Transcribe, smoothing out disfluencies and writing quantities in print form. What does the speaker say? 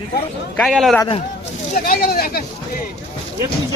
काय गेला दादा?